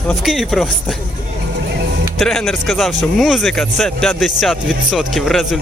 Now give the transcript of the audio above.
Лавки просто. Тренер сказав, що музика — це 50% результату.